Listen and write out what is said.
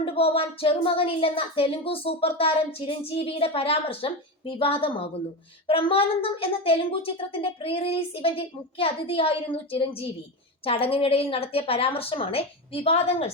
കൊണ്ടുപോവാൻ ചെറുമകനില്ലെന്ന തെലുങ്കു സൂപ്പർ താരം ചിരഞ്ജീവിയുടെ പരാമർശം വിവാദമാകുന്നു. ബ്രഹ്മാനന്ദം എന്ന തെലുങ്കു ചിത്രത്തിന്റെ പ്രീ റിലീസ് ഇവന്റിൽ മുഖ്യ അതിഥിയായിരുന്നു ചിരഞ്ജീവി. ചടങ്ങിനിടയിൽ നടത്തിയ പരാമർശമാണ് വിവാദങ്ങൾ.